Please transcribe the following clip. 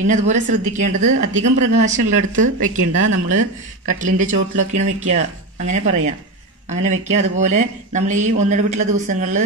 പിന്നെ അതുപോലെ ശ്രദ്ധിക്കേണ്ടത്, അധികം പ്രകാശമുള്ളിടത്ത് വെക്കേണ്ട, നമ്മൾ കട്ടിലിന്റെ ചോട്ടിലൊക്കെയാണ് വെക്കുക, അങ്ങനെ പറയാം, അങ്ങനെ വെക്കുക. അതുപോലെ നമ്മൾ ഈ ഒന്നിടവിട്ടുള്ള ദിവസങ്ങളിൽ